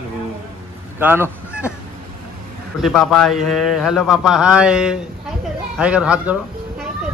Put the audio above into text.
कानो छोटी पापा आई है। हेलो पापा, हाय हाय करो, हाथ करो।